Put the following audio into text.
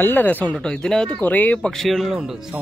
നല്ല രസമുണ്ട് കേട്ടോ. ഇതിനകത്ത് കുറേ പക്ഷികളുണ്ട്.